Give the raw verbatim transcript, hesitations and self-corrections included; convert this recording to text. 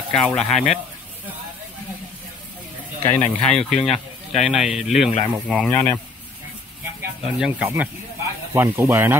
Cao là hai mét. Cây này hai người khiêng nha. Cây này liền lại một ngọn nha anh em. Lên dân cổng nè. Quanh củ bề nó.